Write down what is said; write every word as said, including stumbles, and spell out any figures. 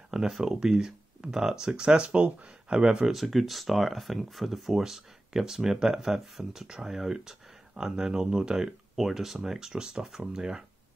and if it will be that successful. However, it's a good start, I think, for the force. Gives me a bit of everything to try out, and then I'll no doubt order some extra stuff from there.